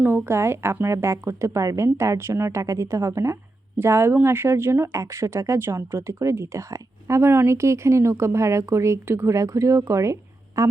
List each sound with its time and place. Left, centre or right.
0.0 s speech: right